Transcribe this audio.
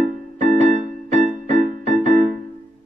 (no speech)